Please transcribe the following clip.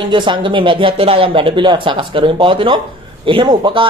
සංගමයේ මැදිහත් වෙලා යම් වැඩපිළිවෙලක් සකස් කරමින් පවතිනවා. එහෙම උපකාර.